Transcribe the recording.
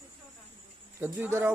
कज्जू इधर आओ।